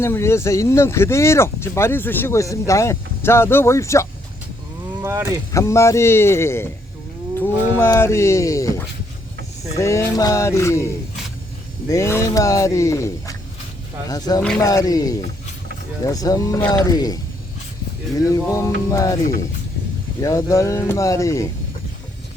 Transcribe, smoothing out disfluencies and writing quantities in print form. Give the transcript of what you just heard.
님을 위해서 있는 그대로 지금 마리수 쉬고 있습니다. 자, 넣어 보십시오. 한 마리, 한 마리, 두 마리, 세 마리, 네 마리, 다섯 마리, 여섯 마리, 일곱 마리, 여덟 마리.